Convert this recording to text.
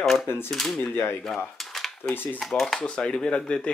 और पेंसिल भी मिल जाएगा। तो इसे इस बॉक्स को साइड में रख देते।